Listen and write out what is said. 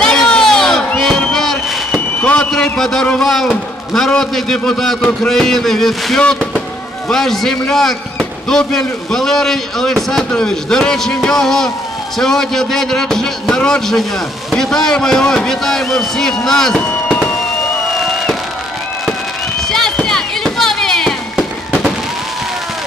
Фейерверк, котрий подарував народний депутат України від БЮТ, ваш земляк Дубіль Валерій Олександрович. До речі, в нього сьогодні день народження. Вітаємо його, вітаємо всіх нас! Щастя і любові!